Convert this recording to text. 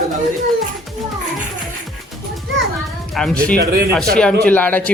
आमची अशी आमची लाडाची.